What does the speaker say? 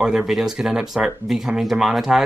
Or their videos could end up start becoming demonetized.